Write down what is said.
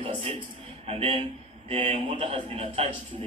Cassette, and then the motor has been attached to the